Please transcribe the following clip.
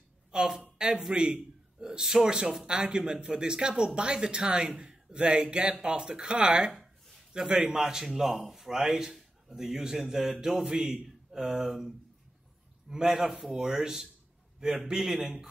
of every source of argument for this couple. By the time they get off the car, they're very much in love, right? They're using the dovey metaphors. They're billing and